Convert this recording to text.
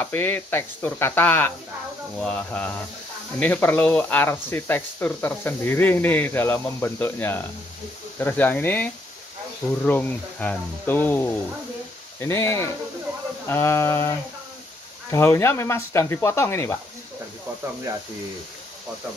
Tapi tekstur katak. Wah, ini perlu arsitektur tersendiri nih dalam membentuknya. Terus yang ini burung hantu. Ini daunnya memang sedang dipotong ini, Pak. Sedang dipotong ya, dipotong.